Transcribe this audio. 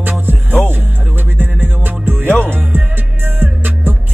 Oh. I do everything a nigga won't do. Yo.